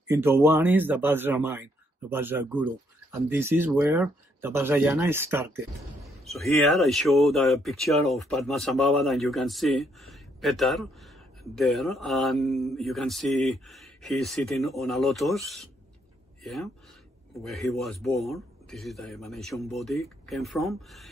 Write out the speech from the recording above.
Into one is the Vajra mind, the Vajraguru. And this is where the Vajrayana started. So here I show the picture of Padmasambhava, and you can see better there, and you can see he's sitting on a lotus, yeah, where he was born. This is the emanation body came from.